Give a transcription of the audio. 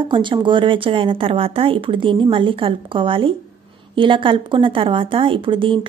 కొంచెం గోరువెచ్చగా అయిన తర్వాత ఇప్పుడు దీన్ని మళ్ళీ కలుపుకోవాలి. ఇలా కలుపుకున్న తర్వాత ఇప్పుడు దీంట్లో